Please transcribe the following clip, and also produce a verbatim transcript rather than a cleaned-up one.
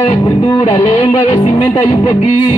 De cultura, lengua, vestimenta y un poquito.